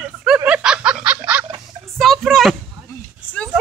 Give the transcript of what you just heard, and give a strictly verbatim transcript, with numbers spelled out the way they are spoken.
Surprise.